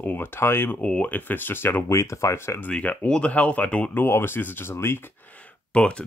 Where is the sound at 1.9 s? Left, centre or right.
Left.